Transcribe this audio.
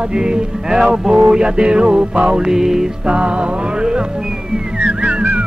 É o boiadeiro paulista.